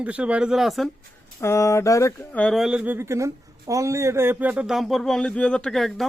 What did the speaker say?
দেশের বাইরে যারা আছেন ডাইরেক্ট রয়্যালের বেবি কেনেন। অনলি এটা এই পেয়ারটার দাম পড়বে অনলি 2000 টাকা একদম।